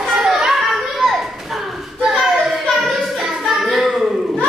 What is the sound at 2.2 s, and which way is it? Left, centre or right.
Child singing, centre.